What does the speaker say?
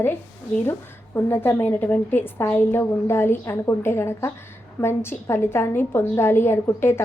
వీరు ఉన్నతమైనటువంటి స్థాయిలో ఉండాలి అనుకుంటే కనుక, మంచి ఫలితాన్ని పొందాలి అనుకుంటే.